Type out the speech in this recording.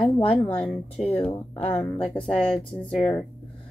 I won one too. Like I said, since they're